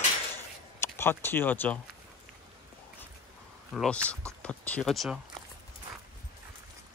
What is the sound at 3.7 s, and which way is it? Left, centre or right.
Speech, centre.